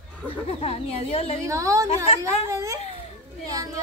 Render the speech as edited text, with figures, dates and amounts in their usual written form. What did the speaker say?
Ni a Dios le dijo. No, ni a Dios le dije. Ni a